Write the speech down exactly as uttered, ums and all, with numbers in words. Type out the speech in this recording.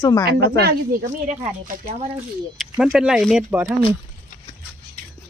สุหมาก อันบัก เนาะจ้ะ นาวอยู่นี่ก็มีได้อค่ะนี่ปลาเจ้ามาทั้งที มันเป็นไหลเม็ดบ่ทั้งนี้